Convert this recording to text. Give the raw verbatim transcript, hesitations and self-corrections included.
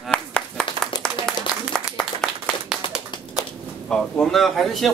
好，我们呢还是先。